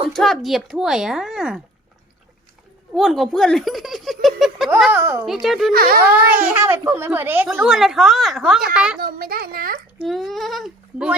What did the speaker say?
มันชอบเหยียบถ้วยอ่ะ อ้วนกว่าเพื่อนเลย โอ้ นี่เจ้าดูนี่ โอ้ย ห้าไปปุ่มไปเผื่อได้ มันอ้วนแล้วท้องอ่ะ ท้อง จะอาบนมไม่ได้นะ ดู